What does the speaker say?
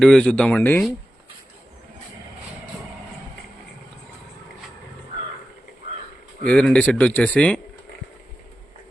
Video చూద్దామండి. ఇదేనండి shed వచ్చేసి.